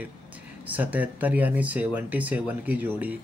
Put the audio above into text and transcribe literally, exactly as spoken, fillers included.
सतहत्तर यानी seventy seven की जोड़ी।